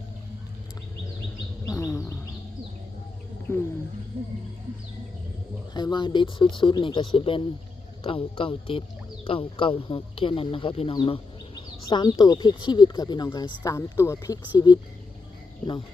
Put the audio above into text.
ให้ว่าเด็ดสุดๆ นี่ก็สิเป็น 997 996 แค่นั้นนะคะพี่น้องเนาะ สามตัวพลิกชีวิตค่ะพี่น้องค่ะ สามตัวพลิกชีวิตเนาะ